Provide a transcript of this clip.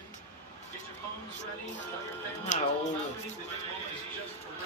Get your phones ready. Tell your family. No. The big moment is just.